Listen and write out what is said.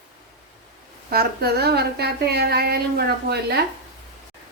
വറുത്തത് വറുക്കാത്ത ഏതായാലും കുഴപ്പമില്ല.